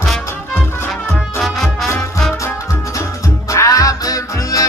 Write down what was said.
I've been blue.